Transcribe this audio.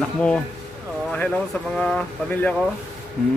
Anak mo. Hello sa mga pamilya ko.